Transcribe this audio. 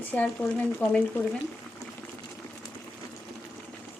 Share করবেন, comment করবেন।